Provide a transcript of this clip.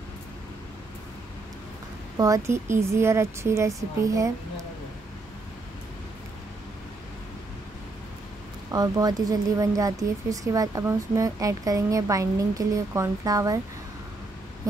बहुत ही इजी और अच्छी रेसिपी है और बहुत ही जल्दी बन जाती है। फिर उसके बाद अब हम उसमें ऐड करेंगे बाइंडिंग के लिए कॉर्नफ्लावर।